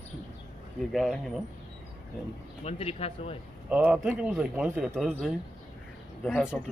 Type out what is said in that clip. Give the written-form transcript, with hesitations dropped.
Good guy, you know. And when did he pass away? I think it was like Wednesday or Thursday. That had something.